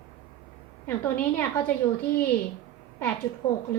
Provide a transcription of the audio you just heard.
อย่างตัวนี้เนี่ยก็จะอยู่ที่ 8.6 หรือ